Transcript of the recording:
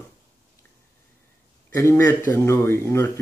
E rimette a noi i nostri